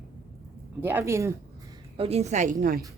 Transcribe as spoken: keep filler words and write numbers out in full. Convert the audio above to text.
เดี๋ยวเอาดิน เอาดินใส่อีกหน่อย